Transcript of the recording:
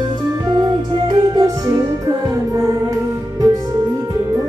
认真来，请你阁想看觅，有时阵我。